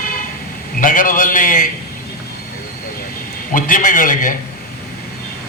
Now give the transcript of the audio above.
ನಗರದಲ್ಲಿ ಉದ್ಯಮಿಗಳಿಗೆ.